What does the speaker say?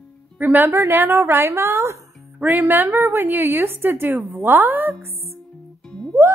Remember NaNoWriMo? Remember when you used to do vlogs? What?